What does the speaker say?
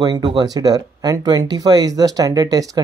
Going to consider, and 25 is the standard test.